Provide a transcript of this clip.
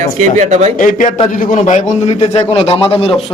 আজকে এই পেয়ারটা ভাই, এই পেয়ারটা যদি কোনো ভাই বন্ধু নিতে চায়, কোনো দামাদামির অপশন।